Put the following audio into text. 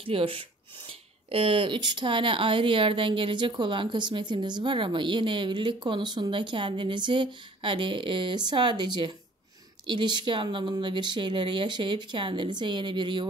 Bekliyor. Üç tane ayrı yerden gelecek olan kısmetiniz var ama yeni evlilik konusunda kendinizi hani sadece ilişki anlamında bir şeyleri yaşayıp kendinize yeni bir yuva